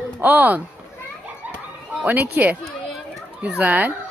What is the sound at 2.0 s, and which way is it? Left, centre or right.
A woman's voice, right.